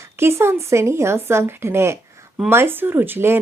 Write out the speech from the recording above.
ಕಿಸಾನ್ ಸೇನೆಯ ಸಂಘಟನೆ. ಮೈಸೂರು ಜಿಲ್ಲೆ.